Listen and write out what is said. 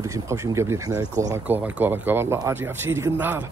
داكشي مابقاوش مقابلين حنايا كره كره كره كره. الله عرفتي ديك النهار.